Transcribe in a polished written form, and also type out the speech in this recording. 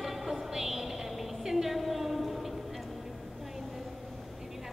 Cosplaying May Cinder from, and you find this if you have.